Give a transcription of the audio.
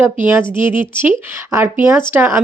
পেঁয়াজ দিয়ে দিচ্ছি। আর পেঁয়াজটা আমি